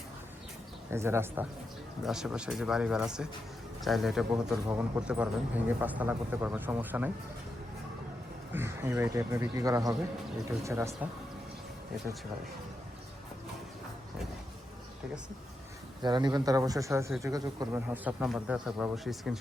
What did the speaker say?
এই যে রাস্তা, আশেপাশে যে বাড়িঘর আছে, চাইলে এটা বহুতল ভবন করতে পারবেন, ভেঙে পাঁচতলা করতে পারবেন, সমস্যা নাই। এই বাড়িটি আপনি বিক্রি করা হবে। এটা হচ্ছে রাস্তা, এটা হচ্ছে বাড়ি, ঠিক আছে। যারা নেবেন তারা অবশ্যই সরাসরি যোগাযোগ করবেন, হোয়াটসঅ্যাপ নাম্বার দেওয়া থাকবে, অবশ্যই স্ক্রিন।